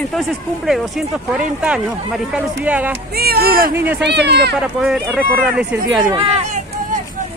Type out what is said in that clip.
Entonces cumple 240 años Mariscal Luzuriaga y los niños han salido para poder recordarles el día de hoy.